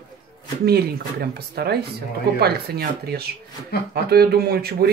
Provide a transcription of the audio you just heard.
Меленько прям постарайся, только пальцы не отрежь. А то я думаю, чебуреки.